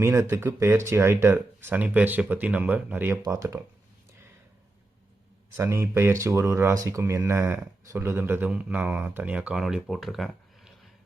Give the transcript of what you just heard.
மீனத்துக்கு பெயர்ச்சி ஆயிட்டார். சனி பெயர்ச்சியை பற்றி நம்ம நிறைய பார்த்துட்டோம். சனி பெயர்ச்சி ஒரு ஒரு ராசிக்கும் என்ன சொல்லுதுன்றதும் நான் தனியாக காணொளி போட்டிருக்கேன்.